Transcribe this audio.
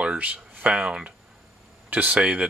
found to say that